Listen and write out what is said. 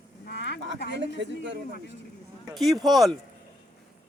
কি ফল?